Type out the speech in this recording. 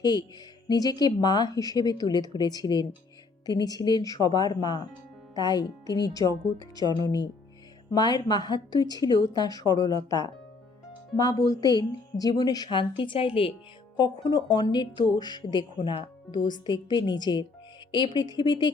নিজেকে মা হিসেবে তুলে ধরেছিলেন। তিনি ছিলেন সবার মা, তাই তিনি জগৎ জননী। মায়ের মাহাত্ম্যই ছিল তাঁর সরলতা। মা বলতেন, জীবনে শান্তি চাইলে কখনো অন্যের দোষ দেখো না, দোষ দেখবে নিজের। এই পৃথিবীতে।